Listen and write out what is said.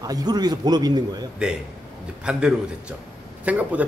아, 이거를 위해서 본업이 있는 거예요? 네. 이제 반대로 됐죠. 생각보다.